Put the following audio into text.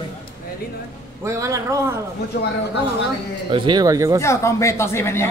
Voy a llevar la roja. Mucho va a rebotar la bala. Pues sí, cualquier cosa. Yo con Beto sí venía.